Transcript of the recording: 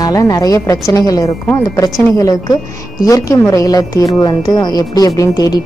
நிறைய பிரச்சனைகள் இருக்கும். அந்த பிரச்சனைகளுக்கு இயற்கை முறையில் தீர்வு வந்து எப்படி அப்படின்னு தேடி.